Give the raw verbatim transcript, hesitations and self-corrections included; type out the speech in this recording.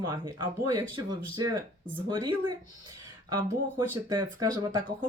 Або якщо ви вже згоріли, або хочете, скажімо так, охолодити.